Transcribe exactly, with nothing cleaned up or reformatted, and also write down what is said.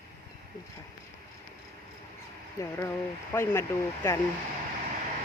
นี่ค่ะ เดี๋ยวเราค่อยมาดูกัน